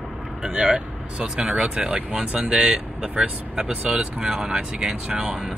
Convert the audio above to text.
And yeah, right? So it's gonna rotate. Like one Sunday, the first episode is coming out on ICGainz channel, and the